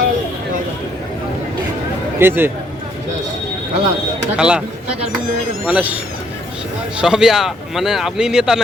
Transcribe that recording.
কেছে খালা মানে সবই মানে আপনি নেতা।